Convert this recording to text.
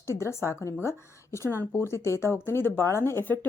ಇದ್ರೆ ಸಾಕು ನಿಮ್ಗೆ. ಇಷ್ಟು ನಾನು ಪೂರ್ತಿ ತೇತಾ ಹೋಗ್ತೀನಿ. ಇದು ಭಾಳನೇ ಎಫೆಕ್ಟಿವ್.